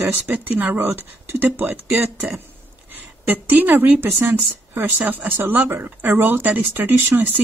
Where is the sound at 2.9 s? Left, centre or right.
Right.